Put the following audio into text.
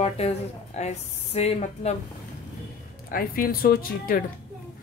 What is ऐसे, मतलब I feel so cheated.